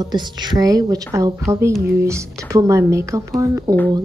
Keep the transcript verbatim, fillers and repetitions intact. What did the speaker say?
This tray, which I will probably use to put my makeup on or